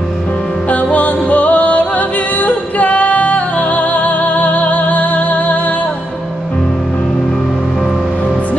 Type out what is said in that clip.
I want more of you, God. It's